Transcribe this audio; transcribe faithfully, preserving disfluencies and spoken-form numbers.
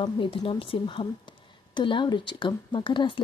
మిథునం, సింహం, తులా, వృశ్చికం, మకర రాశుల.